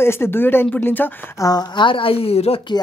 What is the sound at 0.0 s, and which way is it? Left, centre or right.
Speech, left.